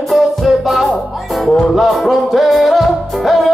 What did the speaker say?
Se va por la frontera.